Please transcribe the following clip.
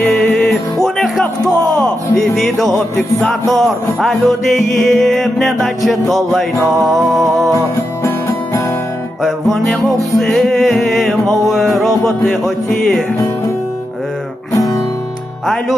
У них авто і відеофіксатор, а люди їм не наче то лайно. Вони мов пси, мов роботи оті. А люди.